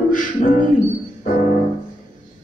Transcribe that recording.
Ушли.